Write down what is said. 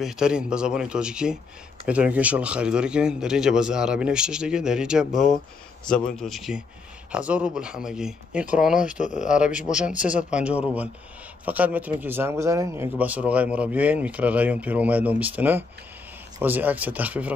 Беҳтарин ба забони тоҷикӣ метавонем, ки иншоалло харидорӣ кунед. Дар инҷа ба арабӣ навишта шудагӣ, дар инҷа бо забони тоҷикӣ. 1000 рубл ҳамагӣ. Ин қуръонҳо арабиш бошанд, 350 рубл. Фақат метавонем, ки занг бизанед ё ки ба суроғаи моро биёед, микрорайон Первомай, дом 29. Ҳозир аксия тахфифро.